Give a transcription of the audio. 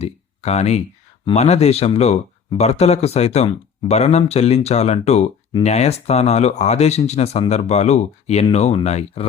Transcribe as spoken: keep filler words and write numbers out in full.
కానీ మన దేశంలో భర్తలకు సైతం భరణం చెల్లించాలంటూ న్యాయస్థానాలు ఆదేశించిన సందర్భాలు ఎన్నో ఉన్నాయి.